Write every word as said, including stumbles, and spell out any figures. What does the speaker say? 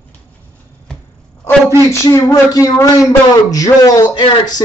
O P C Rookie Rainbow, Joel Eriksson.